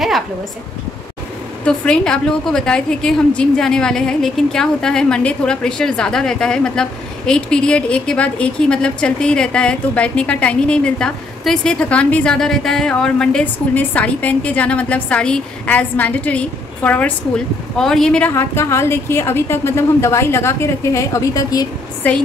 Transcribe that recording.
है आप लोगों से। तो फ्रेंड आप लोगों को बताए थे कि हम जिम जाने वाले हैं, लेकिन क्या होता है मंडे थोड़ा प्रेशर ज़्यादा रहता है, मतलब 8 पीरियड एक के बाद एक ही मतलब चलते ही रहता है, तो बैठने का टाइम ही नहीं मिलता, तो इसलिए थकान भी ज़्यादा रहता है। और मंडे स्कूल में साड़ी पहन के जाना, मतलब sari as mandatory for our school. और ये मेरा हाथ का हाल देखिए, अभी तक मतलब हम दवाई लगा के रखे हैं, अभी तक ये सही।